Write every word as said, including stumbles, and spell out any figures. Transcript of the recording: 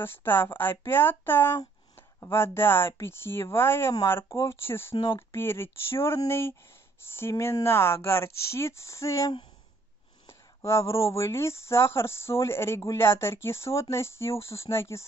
Состав: опята, вода питьевая, морковь, чеснок, перец черный, семена горчицы, лавровый лист, сахар, соль, регулятор кислотности, уксусная кислота.